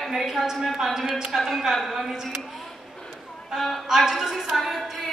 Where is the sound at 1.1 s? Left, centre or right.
Centre.